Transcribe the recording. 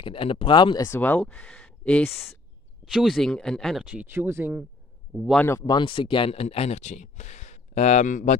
And the problem as well is choosing an energy, choosing once again an energy. But